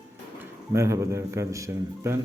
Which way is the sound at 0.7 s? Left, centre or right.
Centre.